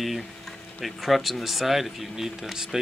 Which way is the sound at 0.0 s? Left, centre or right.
Centre.